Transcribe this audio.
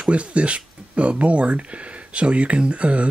With this board, so you can